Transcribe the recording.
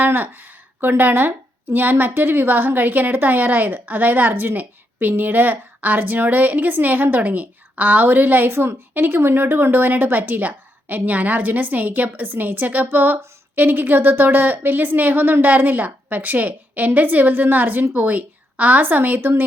കൊണ്ടാണ് ഞാൻ മറ്റൊരു വിവാഹം കഴിക്കാനായിട്ട് തയ്യാറായത്, അതായത് അർജുനെ. പിന്നീട് അർജുനോട് എനിക്ക് സ്നേഹം തുടങ്ങി. ആ ഒരു ലൈഫും എനിക്ക് മുന്നോട്ട് കൊണ്ടുപോകാനായിട്ട് പറ്റിയില്ല. ഞാൻ അർജുനെ സ്നേഹിച്ചപ്പോൾ എനിക്ക് ഗൗതത്തോട് വലിയ സ്നേഹമൊന്നും ഉണ്ടായിരുന്നില്ല. പക്ഷേ എന്റെ ജീവിതത്തിൽ നിന്ന് അർജുൻ പോയി. ആ സമയത്തും.